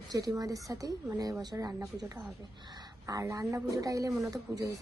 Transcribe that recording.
জেঠিমাদের সাথেই মানে এবছর রান্না পুজোটা হবে। আর রান্না পুজোটা এলে মূলত পুজো।